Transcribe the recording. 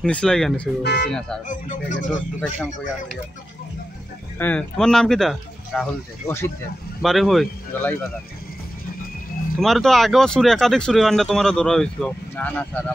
নিছিলাই কেন চুরি? নিছি না স্যার, ব্যাগে ঢুকাইছিলাম কই আর লইয়া। হ্যাঁ, তোমার নাম কিতা? রাহুল দেব, অসিত দেব। বাড়ি হই? জলাই বাজার। তোমার তো আগেও চুরি, একাধিক চুরি কাণ্ডে তোমার ধরা হয়েছিল। না না স্যার।